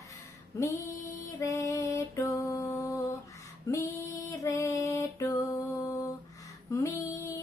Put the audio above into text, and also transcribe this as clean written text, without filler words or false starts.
Mi re do, mi re do, mi.